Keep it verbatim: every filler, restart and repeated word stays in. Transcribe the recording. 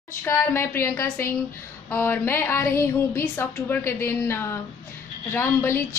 नमस्कार, मैं प्रियंका सिंह और मैं आ रही हूँ बीस अक्टूबर के दिन रामबली।